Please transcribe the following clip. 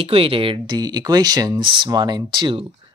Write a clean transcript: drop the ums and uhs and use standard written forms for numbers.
Equated the equations 1 and 2.